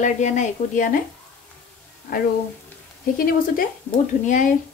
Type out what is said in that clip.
দিয়া নাই, একো দিয়া নাই। আৰু সেইখিনি বস্তুতে বহুত ধুনীয়াই।